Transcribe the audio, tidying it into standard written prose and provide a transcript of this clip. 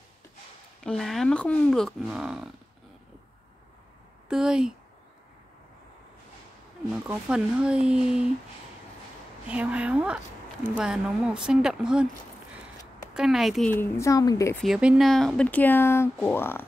Lá nó không được tươi, nó có phần hơi héo héo ạ, và nó màu xanh đậm hơn. Cây này thì do mình để phía bên kia của.